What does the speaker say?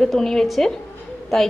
തുണി വെച്ച്.